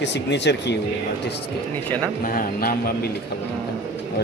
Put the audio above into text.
Signature किए हुए हैं आर्टिस्ट के। नीचे ना? हाँ, नाम वाम भी लिखा हुआ है। और।